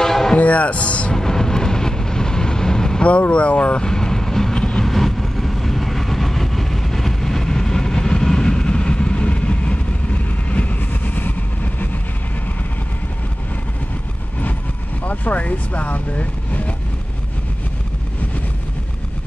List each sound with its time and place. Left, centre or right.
0.0 s music: centre
0.4 s speech: left
1.1 s vehicle: centre
3.1 s speech: left
3.8 s vehicle: centre; by 12.0 s left
15.0 s speech: left